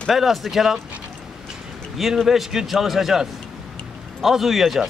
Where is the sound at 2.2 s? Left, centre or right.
Centre.